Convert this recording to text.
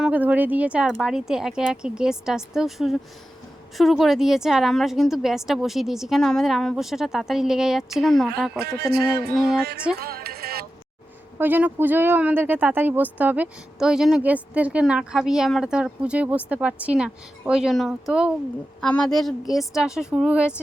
আমাকে ধরে দিয়েছে। আর বাড়িতে একে একে গেস্ট আসতেও শুরু করে দিয়েছে। আর আমরা কিন্তু ব্যাসটা বসিয়ে দিয়েছি, কেন আমাদের আমাবস্যাটা তাড়াতাড়ি লেগে যাচ্ছিলো, 9টা কততে নেমে যাচ্ছে, ওই জন্য পুজোয়ও আমাদেরকে তাড়াতাড়ি বসতে হবে। তো ওই জন্য গেস্টদেরকে না খাইয়ে আমরা তো আর পুজোয় বসতে পারছি না, ওই জন্য তো আমাদের গেস্ট আসা শুরু হয়েছে।